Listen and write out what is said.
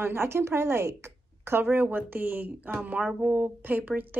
I can probably like cover it with the marble paper thing.